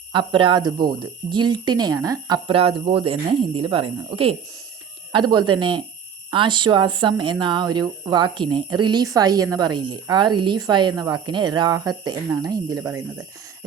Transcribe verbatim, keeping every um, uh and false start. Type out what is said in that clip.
അപരാധ് ബോധ്, ഗിൽട്ടിനെയാണ് അപരാധ് ബോധ് എന്ന് ഹിന്ദിയിൽ പറയുന്നത്. ഓക്കെ, അതുപോലെ തന്നെ ആശ്വാസം എന്ന ആ ഒരു വാക്കിനെ റിലീഫായി എന്ന് പറയില്ലേ, ആ റിലീഫായി എന്ന വാക്കിനെ രാഹത്ത് എന്നാണ് ഹിന്ദിയിൽ പറയുന്നത്.